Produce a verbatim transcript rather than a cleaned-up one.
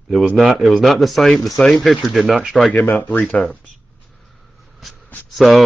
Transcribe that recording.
It was not it was not the same the same pitcher did not strike him out three times. So.